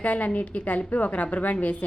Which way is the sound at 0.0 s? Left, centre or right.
Left.